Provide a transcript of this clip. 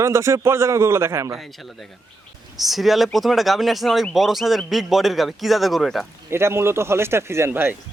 কারণ দর্শকের পর্যায়ক্রমে গরুগুলো দেখাই আমরা। হ্যাঁ ইনশাআল্লাহ দেখান। সিরিয়ালে প্রথমে একটা গাভী নিয়ে আসছেন, অনেক বড় সাইজের বিগ বডির গাভী, কি জাতের গরু এটা? এটা মূলত হলস্টার ফ্রিজিয়ান ভাই।